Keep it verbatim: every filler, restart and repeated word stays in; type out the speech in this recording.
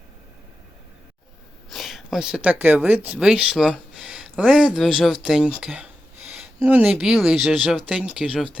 Ось отаке вид вийшло, ледве жовтеньке. Ну, не білий же, жовтенький, жовтенький.